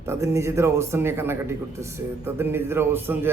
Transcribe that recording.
তাদের নিজেদের অবস্থান নিয়ে কান্নাকাটি করতেছে, তাদের নিজেদের অবস্থান যে।